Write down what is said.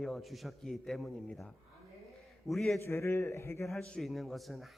주셨기 때문입니다. 우리의 죄를 해결할 수 있는 것은